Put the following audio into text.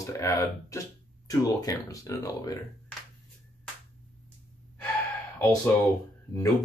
To add just two little cameras in an elevator. Also, nobody.